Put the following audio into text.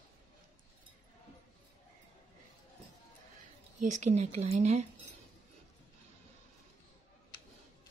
ये इसकी नेकलाइन है।